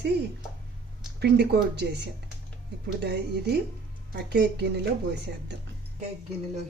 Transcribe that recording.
పిండి కోట్ చేసా. ఇప్పుడు ఇది ఆ కేక్ గిన్నెలో పోసేద్దాం. కేక్ గిన్నెలో.